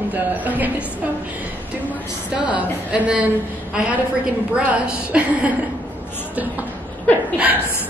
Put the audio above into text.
Like, I just have too much stuff. And then I had a freaking brush. Stop.